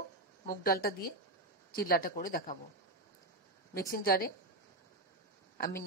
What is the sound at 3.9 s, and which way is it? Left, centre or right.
Speech, left.